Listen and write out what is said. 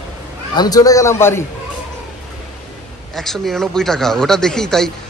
আমি চলে গেলাম বাড়ি। 199 টাকা, ওটা দেখেই তাই।